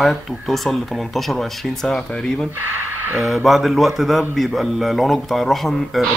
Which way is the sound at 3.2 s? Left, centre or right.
Centre.